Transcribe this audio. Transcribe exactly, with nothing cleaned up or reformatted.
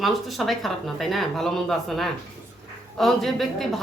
মানুষ তো সবাই খারাপ না, তাই না? ভালো মন্দ আছে না? যে ব্যক্তি।